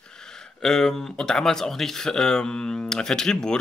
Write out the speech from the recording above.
Und damals auch nicht vertrieben wurde.